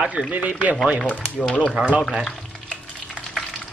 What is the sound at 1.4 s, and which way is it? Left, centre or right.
Speech, centre.